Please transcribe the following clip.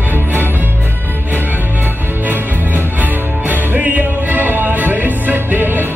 Jau pavasaris atėjo.